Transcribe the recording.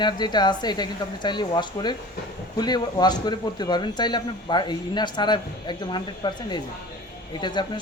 Inner যেটা আছে এটা কিন্তু আপনি চাইলে ওয়াশ করে খুলে ওয়াশ করে পরতে পারবেন। চাইলে আপনি ইনার ছাড়া একদম 100% এই যে এটা যে আপনি।